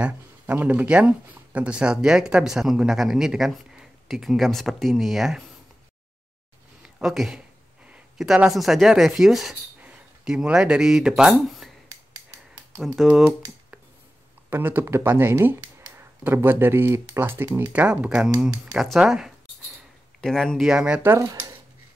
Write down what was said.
Namun demikian, tentu saja kita bisa menggunakan ini dengan digenggam seperti ini ya. Oke, kita langsung saja review. Dimulai dari depan. Untuk penutup depannya ini terbuat dari plastik mika, bukan kaca, dengan diameter.